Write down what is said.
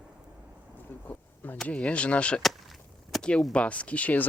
Mam tylko nadzieję, że nasze kiełbaski się